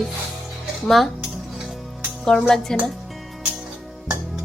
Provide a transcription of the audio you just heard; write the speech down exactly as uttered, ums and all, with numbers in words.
মা, গরম লাগছে না?